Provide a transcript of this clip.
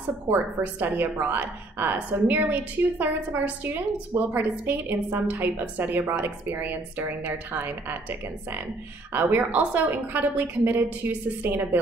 Support for study abroad. So nearly 2/3 of our students will participate in some type of study abroad experience during their time at Dickinson. We are also incredibly committed to sustainability.